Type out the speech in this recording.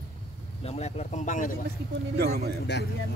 Udah mulai keluar kembang itu, Pak. Meskipun ini Udah mulai ya? Udah.